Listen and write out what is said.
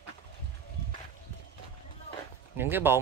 Những cái bồn.